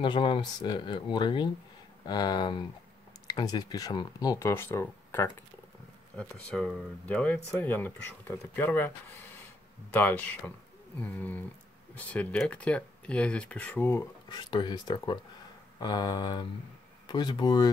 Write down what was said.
Нажимаем уровень. Здесь пишем, ну, то, что как это все делается. Я напишу вот это первое. Дальше. В select е я здесь пишу, что здесь такое. Пусть будет.